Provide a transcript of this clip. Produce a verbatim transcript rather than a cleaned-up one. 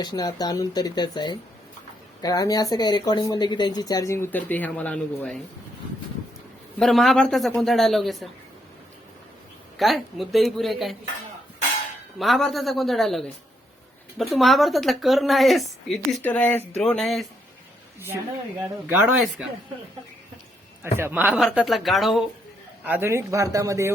प्रश्न आता अनुत्तरितच आहे, कारण आम्ही असं काही रेकॉर्डिंग मध्ये की त्यांची चार्जिंग उतरते, हे आम्हाला अनुभव आहे. बरं, महाभारताचा कोणता डायलॉग आहे सर? काय मुद्देही पुरे काय? महाभारताचा कोणता डायलॉग आहे? बरं, तू महाभारतातला कर्ण आहेस, युधिष्ठिर आहेस, द्रोण आहेस, गाढव आहेस का? अच्छा, महाभारतातला गाढव आधुनिक भारतामध्ये.